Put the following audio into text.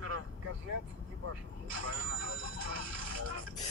Козлят ебашут. Правильно.